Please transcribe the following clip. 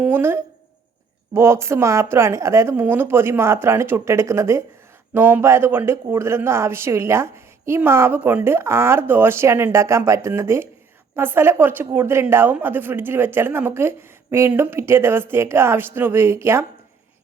3 box മാത്രമാണ്, അതായത് 3 പൊതി മാത്രമാണ് ചുട്ടെടുക്കുന്നത്. നോമ്പായതുകൊണ്ട് കൂടുതലൊന്നും ആവശ്യമില്ല. ഈ മാവ് കൊണ്ട് 6 ദോശയാണ് ഉണ്ടാക്കാൻ പറ്റുന്നത്. മസാല കുറച്ച് കൂടുതലുണ്ടാവും. അത് ഫ്രിഡ്ജിൽ വെച്ചാൽ നമുക്ക് വീണ്ടും പിറ്റേ ദിവസത്തേക്ക് ആവശ്യത്തിന് ഉപയോഗിക്കാം.